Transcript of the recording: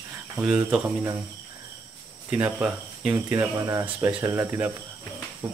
Magluluto kami ng tinapa. Yung tinapa na special na tinapa.